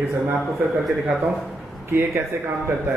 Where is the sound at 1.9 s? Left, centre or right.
Right.